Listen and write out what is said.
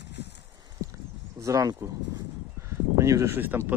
Зранку мені вже щось там.